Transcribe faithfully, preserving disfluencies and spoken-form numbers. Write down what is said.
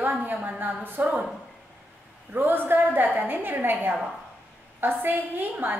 नियमांना अनुसरून रोजगारदात्याने निर्णय घ्यावा असेही.